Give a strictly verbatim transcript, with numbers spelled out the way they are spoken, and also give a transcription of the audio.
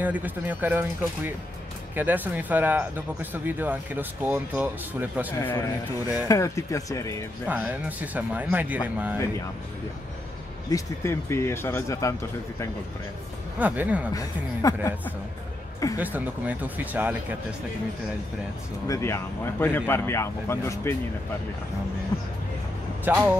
Di questo mio caro amico qui, che adesso mi farà, dopo questo video, anche lo sconto sulle prossime eh, forniture. Ti piacerebbe. Ma non si sa mai, mai dire Ma mai. Vediamo, vediamo. Di sti tempi sarà già tanto se ti tengo il prezzo. Va bene, va bene, tienimi il prezzo. Questo è un documento ufficiale che attesta che mi terrà il prezzo. Vediamo, e eh, poi vediamo, ne parliamo, vediamo. Quando spegni ne parliamo. Va bene. Ciao!